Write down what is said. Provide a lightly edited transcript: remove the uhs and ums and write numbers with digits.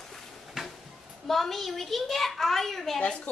Mommy, we can get Iron Man. That's cool.